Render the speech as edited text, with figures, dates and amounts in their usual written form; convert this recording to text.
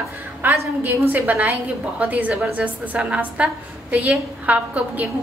आज हम गेहूं से बनाएंगे बहुत ही ज़बरदस्त सा नाश्ता। तो ये हाफ कप गेहूं।